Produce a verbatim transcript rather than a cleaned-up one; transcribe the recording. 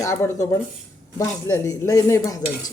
ताबडतोबड भाजलेली, लय नाही भाजायची.